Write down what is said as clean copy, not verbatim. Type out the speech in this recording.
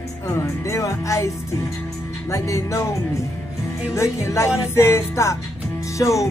They want iced tea, like they know me. Looking like you said stop, show.